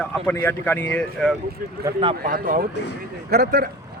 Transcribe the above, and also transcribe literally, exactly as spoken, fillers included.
आपण या ठिकाणी अ, घटना पाहतो आहोत. खरं तर.